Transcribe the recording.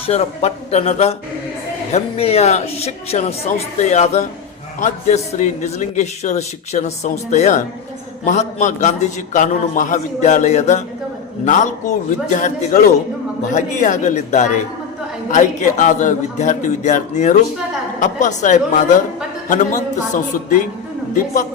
ಪಟ್ಟಣದ ಹೆಮ್ಮೆಯ ಶಿಕ್ಷಣ ಸಂಸ್ಥೆಯಾದ ಆದ್ಯಶ್ರೀ ನಿಜಲಿಂಗೇಶ್ವರ ಶಿಕ್ಷಣ ಸಂಸ್ಥೆಯ ಮಹಾತ್ಮ ಗಾಂಧೀಜಿ ಕಾನೂನು ಮಹಾವಿದ್ಯಾಲಯದ ನಾಲ್ಕು ವಿದ್ಯಾರ್ಥಿಗಳು ಭಾಗಿಯಾಗಲಿದ್ದಾರೆ. ಆಯ್ಕೆ ಆದ ವಿದ್ಯಾರ್ಥಿ ವಿದ್ಯಾರ್ಥಿನಿಯರು ಅಪ್ಪ ಸಾಹೇಬ್ ಮಾದರ್, ಹನುಮಂತ್ ಸಂಸುದ್ದಿ, ದೀಪಕ್.